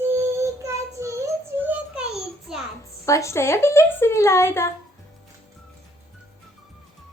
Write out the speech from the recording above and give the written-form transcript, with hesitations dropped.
Kaçıyı suya kayacağız. Başlayabilirsin İlayda.